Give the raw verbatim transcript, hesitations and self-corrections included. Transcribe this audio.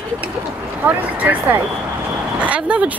How does it taste like? I've never tried.